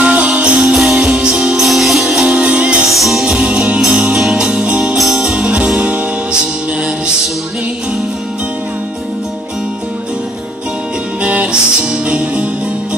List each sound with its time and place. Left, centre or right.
0.0 s music: right
0.6 s music: centre
2.1 s music: centre
2.4 s music: right
2.8 s music: centre
4.6 s music: right
4.9 s music: centre
5.3 s music: centre
11.9 s music: right